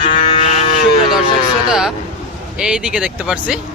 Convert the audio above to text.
সুপ্রিয় দর্শক শ্রোতা, এই দিকে দেখতে পারছি।